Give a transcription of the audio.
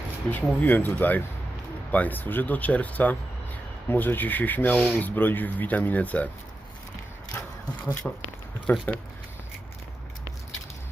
Już mówiłem tutaj Państwu, że do czerwca możecie się śmiało uzbroić w witaminę C.